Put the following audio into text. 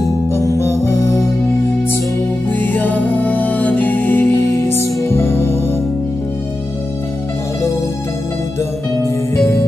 Ama chauh hi a ni Isua, mah lo tu dang nge.